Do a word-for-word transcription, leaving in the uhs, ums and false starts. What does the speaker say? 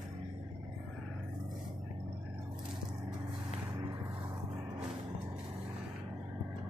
(no speech)